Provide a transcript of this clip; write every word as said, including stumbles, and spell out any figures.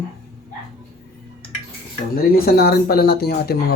So, nalinisan na rin pala natin yung ating mga